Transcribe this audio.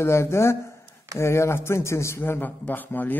Yaratdığı intensivlərə baxmalıyıq.